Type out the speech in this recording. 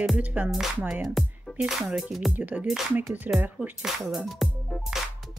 Lütfen unutmayın. Bir sonraki videoda görüşmek üzere. Hoşçakalın.